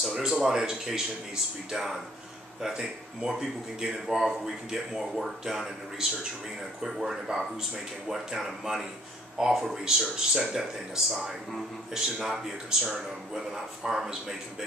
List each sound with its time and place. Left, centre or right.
0.0 s a man's voice: centre